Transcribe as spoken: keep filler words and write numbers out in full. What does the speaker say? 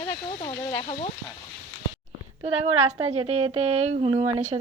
দেখো, তোমাদের দেখাবো। তো দেখো রাস্তায় যেতে যেতে হনুমানের সাথে।